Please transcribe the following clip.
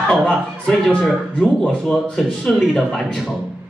好吧？所以就是如果说很顺利的完成。